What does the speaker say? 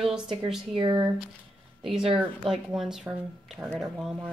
Little stickers here. These are like ones from Target or Walmart.